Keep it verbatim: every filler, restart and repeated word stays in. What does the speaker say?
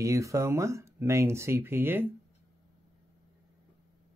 U firmware, main C P U.